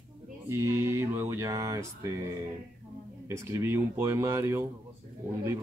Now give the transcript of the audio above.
Y luego ya escribí un poemario, un libro.